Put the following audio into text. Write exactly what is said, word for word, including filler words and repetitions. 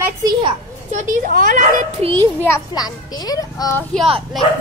Let's see here. So these all are the trees we have planted uh, here, like.